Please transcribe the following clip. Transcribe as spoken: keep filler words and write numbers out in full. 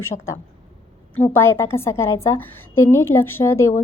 शकता. उपाय आता कसा करायचा ते नीट लक्ष देऊन.